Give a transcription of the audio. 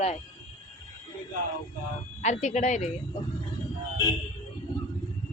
आहे. अरे तिकडं आहे रे.